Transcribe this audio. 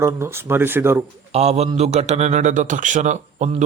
ಸ್ಮರಿಸಿದರು. ಆ ಒಂದು ಘಟನೆ ನಡೆದ ತಕ್ಷಣ ಒಂದು.